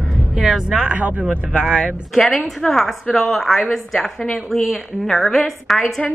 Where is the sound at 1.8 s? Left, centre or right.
Centre.